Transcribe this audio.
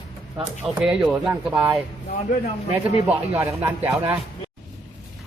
โอเคอยู่นั่งสบาย นอนด้วยนอน แม้จะมีเบาะอีกหน่อยแต่กำนันแจ๋วนะ